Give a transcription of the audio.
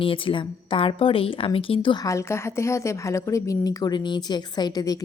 নিয়েছিলাম। তারপরেই আমি কিন্তু হালকা হাতে হাতে ভালো করে বিন্নি করে নিয়েছি এক সাইডে। দেখলে।